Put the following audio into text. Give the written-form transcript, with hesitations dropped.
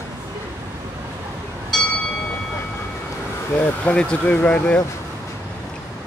Yeah, plenty to do round here.